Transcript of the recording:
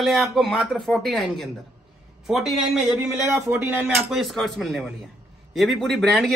आपको मात्र 49 के अंदर, 49 में ये भी मिलेगा, 49 में आपको ये स्कर्ट्स मिलने वाली है। ये भी पूरी ब्रांड की।